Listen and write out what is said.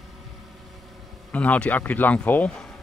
Dan houdt die accu het lang vol.